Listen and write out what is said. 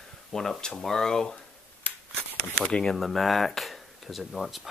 One up tomorrow. I'm plugging in the Mac because it wants